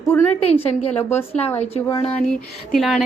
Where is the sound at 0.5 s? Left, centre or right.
Left.